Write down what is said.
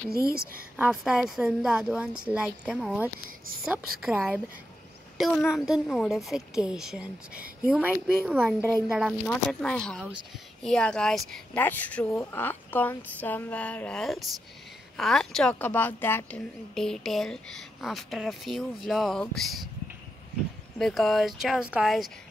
Please, after I film the other ones, like them all, subscribe, turn on the notifications. You might be wondering that I'm not at my house. Yeah guys, that's true. I've gone somewhere else. I'll talk about that in detail after a few vlogs. Because just guys,